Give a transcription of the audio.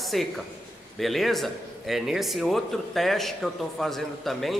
Seca, beleza? É nesse outro teste que eu estou fazendo também.